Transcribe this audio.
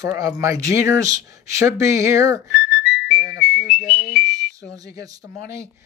Of my Jeeters should be here in a few days, as soon as he gets the money.